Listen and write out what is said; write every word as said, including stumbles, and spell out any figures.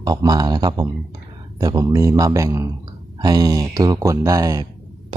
ออกมานะครับผม แต่ผมมีมาแบ่งให้ทุกๆคนได้